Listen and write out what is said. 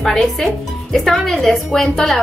Parece. Estaban en descuento, la